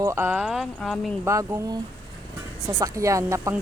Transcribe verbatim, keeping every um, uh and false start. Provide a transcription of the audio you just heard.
Ang aming bagong sasakyan na pang.